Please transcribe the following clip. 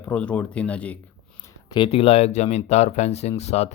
Approach રોડથી નજીક, ખેતીલાયક જમીન, તાર ફેન્સિંગ સાથે.